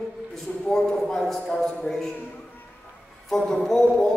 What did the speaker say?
in support of my excarceration. From the Pope.